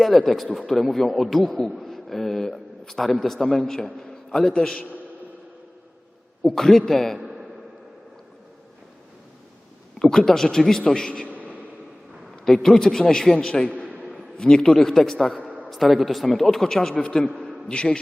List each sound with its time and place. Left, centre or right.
0.0 s a man's voice: centre
6.4 s a man's voice: centre
10.0 s a man's voice: centre
11.3 s a sound: right
12.5 s a man's voice: centre
15.4 s a sound: right
15.7 s a man's voice: centre